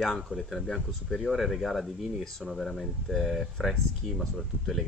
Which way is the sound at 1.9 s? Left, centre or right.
Centre.